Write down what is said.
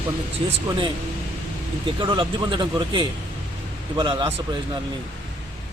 ఒప్పందం చేసుకునే ఇంకెక్కడో లబ్ధి పొందడం కొరకే ఇవాళ రాష్ట్ర ప్రయోజనాలని.